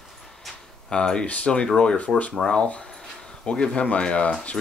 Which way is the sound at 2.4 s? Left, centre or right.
Left.